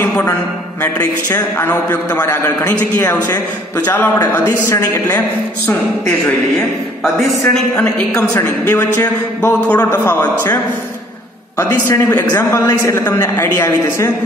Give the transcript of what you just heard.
Important matrix છે. આનો ઉપયોગ તમારે આગળ ઘણી જગ્યાએ આવશે. તો ચાલો આપણે અદિશ શ્રેણિક એટલે શું તે જોઈ લઈએ. અદિશ શ્રેણિક અને એકમ શ્રેણિક બે વચ્ચે બહુ થોડો તફાવત છે. અદિશ શ્રેણિક એક્ઝામ્પલ લઈશ એટલે તમને આઈડિયા આવી જશે.